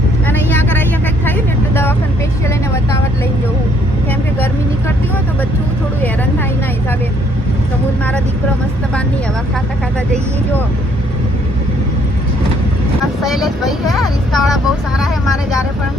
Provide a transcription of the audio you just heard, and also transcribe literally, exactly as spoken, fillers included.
અને અહીંયા આગળ અહીંયા કંઈક થયું ને એટલે દવાખાને સ્પેશિયલ એને વતાવટ લઈને જવું, કેમ કે ગરમી નીકળતી હોય તો બચ્ચું થોડું હેરાન થાય એના હિસાબે. તો હું ને મારા દીકરો મસ્ત બહારની હવા ખાતા ખાતા જઈએ. જો, આ શૈલેષ ભાઈ છે, રિક્ષાવાળા બહુ સારા છે. મારે જ્યારે પણ.